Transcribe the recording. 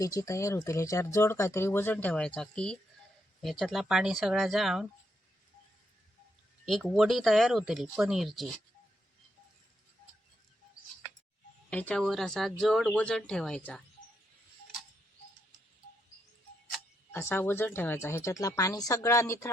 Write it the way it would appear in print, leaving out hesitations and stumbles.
त्याची तयार होते. ह्याच्यावर जड काहीतरी वजन ठेवायचा की ह्याच्यातला पाणी सगळा जाऊन एक वडी तयार होतली पनीरची. ह्याच्यावर असा जड वजन ठेवायचा, असा वजन ठेवायचा. ह्याच्यातला पाणी सगळा निथळा.